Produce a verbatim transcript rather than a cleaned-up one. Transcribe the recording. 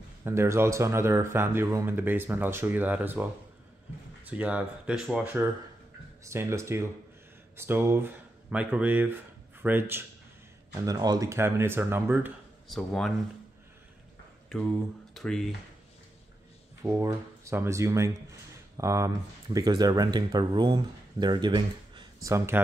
And there's also another family room in the basement. I'll show you that as well. So you have dishwasher, stainless steel stove, microwave, fridge, and then all the cabinets are numbered. So one, two, three, four. So I'm assuming um, because they're renting per room, they're giving some cabinets.